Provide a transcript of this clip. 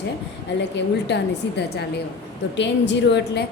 છે, એટલે કે ઉલટા અને સીધા ચાલે એવા. તો 10 0 એટલે.